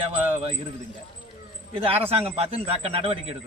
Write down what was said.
இருக்குதுங்க. இது அரசாங்கம் பார்த்து தக்க நடவடிக்கை எடுக்கணும்.